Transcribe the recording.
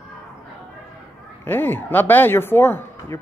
Hey, not bad. You're 4. You're